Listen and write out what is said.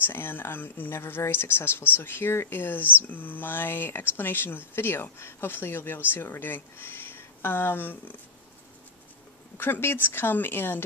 And I'm never very successful. So here is my explanation with video. Hopefully you'll be able to see what we're doing. Crimp beads come in